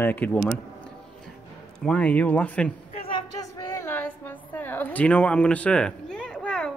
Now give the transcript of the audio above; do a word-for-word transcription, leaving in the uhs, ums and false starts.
Naked woman. Why are you laughing? Because I've just realised myself. Do you know what I'm going to say? Yeah, well,